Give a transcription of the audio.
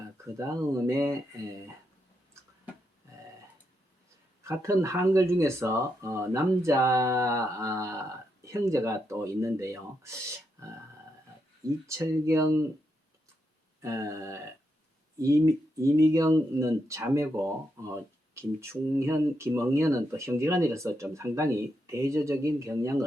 그 다음에 같은 한글 중에서 남자 형제가 또 있는데요. 이철경, 이미경은 자매고 김충현, 김응현은 또 형제간이라서 좀 상당히 대조적인 경향을.